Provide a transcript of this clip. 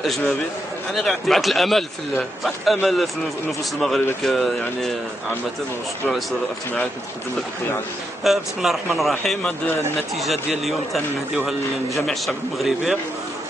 أجنبي، يعني غيعطي بعث الأمل في بعث الأمل في النفوس المغاربة يعني عامة. وشكرا على الاستضافة معك، نتقدم لك أخويا علي. بسم الله الرحمن الرحيم. هذه النتيجة ديال اليوم تنهديوها لجميع الشعب المغربي.